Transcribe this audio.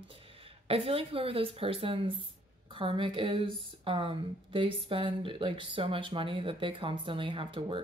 I feel like whoever this person's karmic is, they spend like so much money that they constantly have to work.